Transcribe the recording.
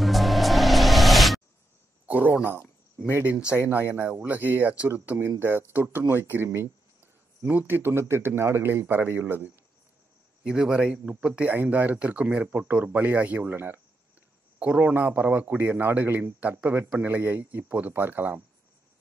Corona made in China என உலகையே அச்சுறுத்தும் இந்த தொற்று நோய் கிருமி 198 நாடுகளில் பரவியுள்ளது. இதுவரை 35,000த்திற்கும் மேற்பட்டோர் பலியாகியுள்ளனர். கொரோனா பரவக்கூடிய நாடுகளின் தட்பவெட்ப நிலையை இப்போது பார்க்கலாம்.